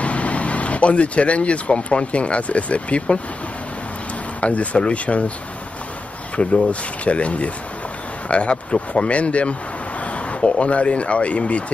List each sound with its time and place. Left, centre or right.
0.0 s speech: left
4.4 s speech: left
6.3 s speech: left